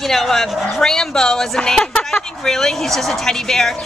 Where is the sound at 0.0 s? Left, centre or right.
Centre.